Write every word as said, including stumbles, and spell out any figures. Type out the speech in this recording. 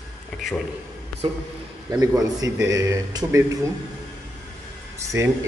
actually. So let me go and see the two bedroom. Same.